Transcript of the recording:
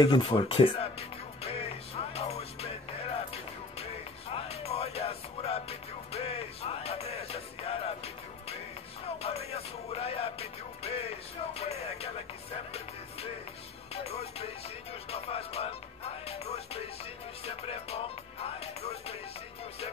Begging for a kiss.